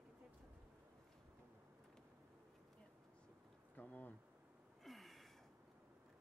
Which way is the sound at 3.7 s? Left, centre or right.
Left.